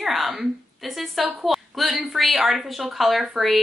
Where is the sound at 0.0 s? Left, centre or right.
Centre.